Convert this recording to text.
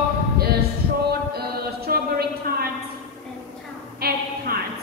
Strawberry tart. Egg tart.